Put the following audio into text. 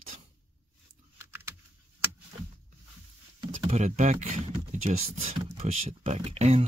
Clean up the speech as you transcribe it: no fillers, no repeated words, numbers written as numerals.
To put it back, you just push it back in.